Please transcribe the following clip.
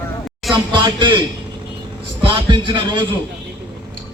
Party స్థాపించిన రోజు.